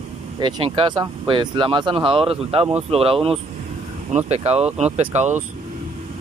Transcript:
Hecha en casa. Pues la masa nos ha dado resultados, hemos logrado unos pescados.